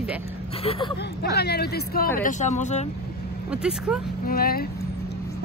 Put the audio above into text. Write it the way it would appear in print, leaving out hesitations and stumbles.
On va aller au Tesco, on va t'acheter à manger. Au Tesco? Ouais.